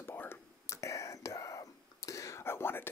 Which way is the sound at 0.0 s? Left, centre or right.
Left.